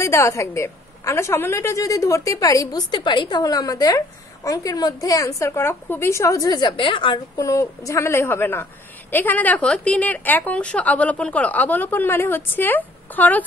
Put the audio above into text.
দেওয়া থাকবে। আমরা সমন্বয়টা যদি ধরতে পারি, বুঝতে পারি, তাহলে আমাদের অঙ্কের মধ্যে অ্যান্সার করা খুবই সহজ হয়ে যাবে, আর কোনো ঝামেলাই হবে না। এখানে দেখো 3-এর এক অংশ অবলোপন করো। অবলোপন মানে হচ্ছে খরচ।